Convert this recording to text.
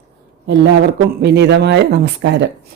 എല്ലാവർക്കും വിനീതമായ നമസ്കാരം.